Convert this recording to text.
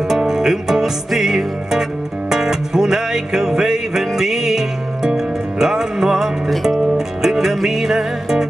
În pustiu spuneai că vei veni la noapte lângă mine.